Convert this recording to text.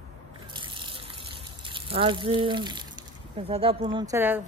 Azi, când s-a dat pronunțarea,